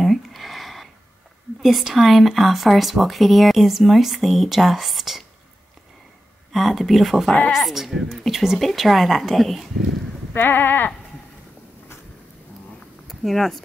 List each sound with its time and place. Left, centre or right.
0.0 s a sound: centre
1.6 s speech: centre
6.5 s speech: centre
10.3 s sheep: left
13.1 s speech: centre